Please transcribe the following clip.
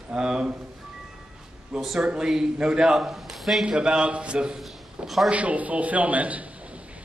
We'll certainly, no doubt, think about the partial fulfillment.